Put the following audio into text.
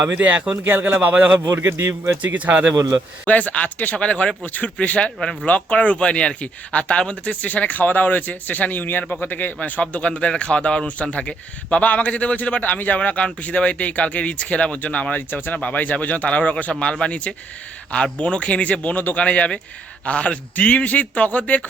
আমি তো এখন খেয়াল করলাম বাবা যখন বোনকে ডিম হচ্ছে কি ছাড়াতে বললো। গাইস, আজকে সকালে ঘরে প্রচুর প্রেশার, মানে ভ্লগ করার উপায় নেই আর কি। আর তার মধ্যে থেকে স্টেশনে খাওয়া দাওয়া রয়েছে, স্টেশন ইউনিয়নের পক্ষ থেকে মানে সব দোকানদারদের একটা খাওয়া দাওয়ার অনুষ্ঠান থাকে। বাবা আমাকে যেতে বলছিল, বাট আমি যাবো না, কারণ পিসিদের বাড়িতে এই কালকে রিচ খেলাম, ওর জন্য আমার ইচ্ছা হচ্ছে না, বাবাই যাবে, ওর জন্য তাড়াহুড়ো করে সব মাল বানিয়েছে। আর বোনও খেয়ে নিয়েছে, বোনও দোকানে যাবে। আর ডিম সেই তখন থেকে।